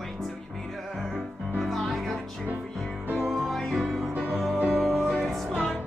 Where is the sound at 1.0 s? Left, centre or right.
Centre.